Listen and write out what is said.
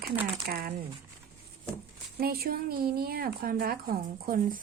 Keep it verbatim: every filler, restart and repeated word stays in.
คนากัน ในช่วงนี้เนี่ยความรักของคน